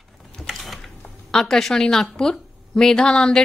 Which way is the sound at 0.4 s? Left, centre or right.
Centre.